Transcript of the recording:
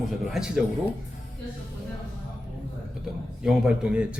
세무서들 한시적으로 어떤 영업활동에.